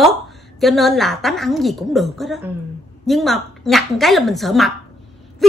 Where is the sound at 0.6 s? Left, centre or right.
Centre.